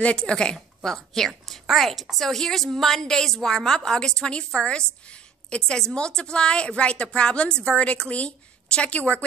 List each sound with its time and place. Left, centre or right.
0.0 s a woman's voice: centre